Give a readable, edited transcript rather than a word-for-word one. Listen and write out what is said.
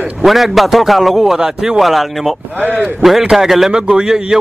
Wanaag baa tolkaa lagu wadaa tii walaalnimo, wehelkaaga lama gooyo iyo.